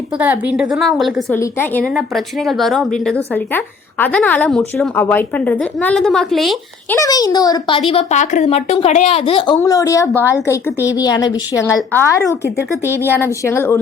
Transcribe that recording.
அப்படின்றதும் நான் உங்களுக்கு சொல்லிட்டேன். என்னென்ன பிரச்சனைகள் வரும் அப்படின்றதும் சொல்லிட்டேன். அதனால் முற்றிலும் அவாய்ட் பண்ணுறது நல்லது மக்களே. எனவே இந்த ஒரு பதிவை பார்க்குறது மட்டும் கிடையாது, உங்களுடைய வாழ்க்கைக்கு தேவையான விஷயங்கள், ஆரோக்கியத்திற்கு தேவையான விஷயங்கள்.